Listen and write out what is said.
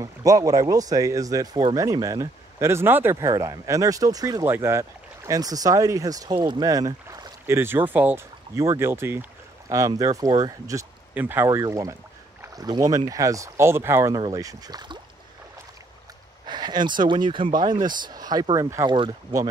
But what I will say is that for many men, that is not their paradigm, and they're still treated like that. And society has told men, it is your fault, you are guilty, therefore just empower your woman. The woman has all the power in the relationship. And so when you combine this hyper-empowered woman